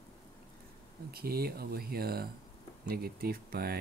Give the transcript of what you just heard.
Okay, over here negative pi.